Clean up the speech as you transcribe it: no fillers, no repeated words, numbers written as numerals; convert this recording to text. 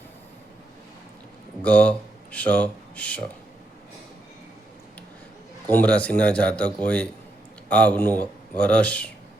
ગ શ શ. કુંભ રાશિના જાતકોએ આવનું વર્ષ.